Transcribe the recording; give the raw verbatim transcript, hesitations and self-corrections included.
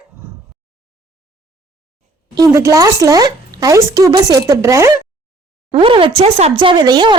இந்த கிளாஸ்ல ஐஸ் கியூபை சேர்த்துடுறேன். ஊற வச்ச சப்ஜா விதையை ஒரு